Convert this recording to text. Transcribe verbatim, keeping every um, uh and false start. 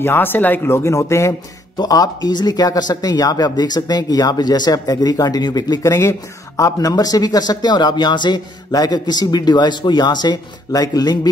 यहाँ से like login होते हैं तो आप इजीली क्या कर सकते हैं, यहाँ पे आप देख सकते हैं कि यहाँ पे जैसे आप एग्री कंटिन्यू पे क्लिक करेंगे, आप नंबर से भी कर सकते हैं और आप यहाँ से लाइक किसी भी डिवाइस को यहाँ से लाइक लिंक भी।